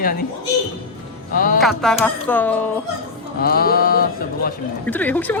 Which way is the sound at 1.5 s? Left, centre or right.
Centre.